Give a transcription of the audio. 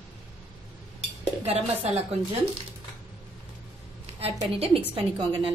கரம் மசாலா கொஞ்சம் ஆட் பண்ணிட்டு மிக்ஸ் பண்ணிக்கோங்க.